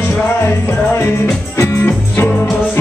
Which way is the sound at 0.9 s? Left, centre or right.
Left.